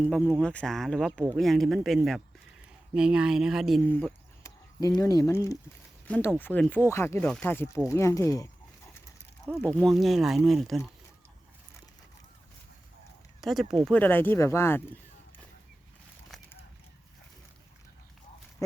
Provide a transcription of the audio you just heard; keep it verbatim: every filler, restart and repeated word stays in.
บำรุงรักษาหรือว่าปลูกอย่างที่มันเป็นแบบ ง่ายๆนะคะ ดิน ดินอยู่นี่มัน มันต้องฟื้นฟูคักอยู่ดอกถ้าสิปลูกอย่างที่ โอ้บกม่วงใหญ่หลายหน่วยเหลือต้น ถ้าจะปลูกพืชอะไรที่แบบว่า